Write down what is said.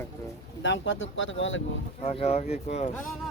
দাম কত কত করা লাগবে? টাকা কি কর।